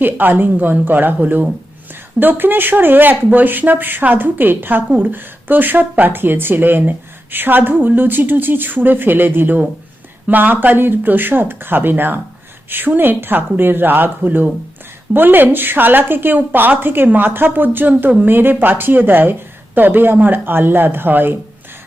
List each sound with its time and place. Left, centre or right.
0.0 s speech: right